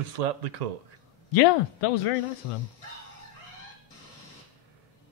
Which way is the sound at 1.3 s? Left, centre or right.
Left.